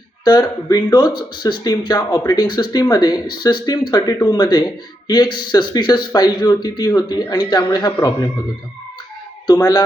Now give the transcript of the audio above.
तर विंडोज सिस्टीमच्या ऑपरेटिंग सिस्टीममध्ये सिस्टीम 32मध्ये ही एक सस्पिशियस फाईल जी होती ती होती आणि त्यामुळे हा प्रॉब्लेम होत होता. तुम्हाला.